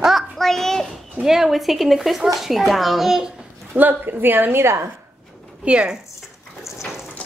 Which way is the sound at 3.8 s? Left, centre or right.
Right.